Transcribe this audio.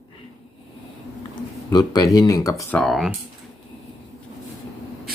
หลุดไปที่1กับ2